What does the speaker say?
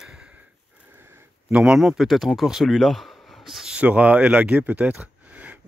Normalement, peut-être encore celui-là sera élagué peut-être.